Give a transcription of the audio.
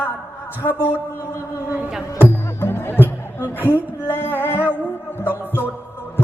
ชบุตร คิดแล้วต้องสุด